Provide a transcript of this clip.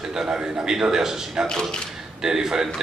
Que han habido de asesinatos de diferentes.